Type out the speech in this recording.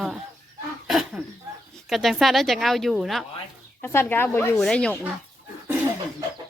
ก็จังซั่นแล้วจังเอาอยู่เนาะ ถ้าซั่นก็เอาบ่อยู่ได้หยกนะ